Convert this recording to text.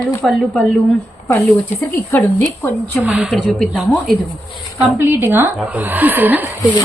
పళ్ళు పళ్ళు పళ్ళు పళ్ళు వచ్చేసరికి ఇక్కడ ఉంది. కొంచెం మనం ఇక్కడ చూపిద్దాము. ఇది కంప్లీట్ గా తీసేనా?